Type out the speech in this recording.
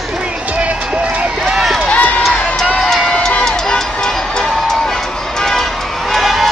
Queensland.